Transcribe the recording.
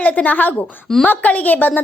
ಕಳ್ಳತನ ಹಾಗೂ ಮಕ್ಕಳಿಗೆ ಬಂದ.